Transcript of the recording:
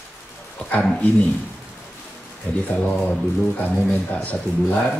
Pekan ini. Jadi kalau dulu kami minta 1 bulan,